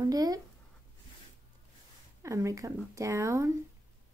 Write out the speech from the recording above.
It. I'm going to come down.